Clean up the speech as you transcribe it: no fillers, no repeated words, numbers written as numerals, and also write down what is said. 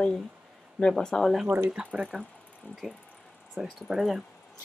Allí. No he pasado las gorditas por acá. Tengo que hacer esto para allá.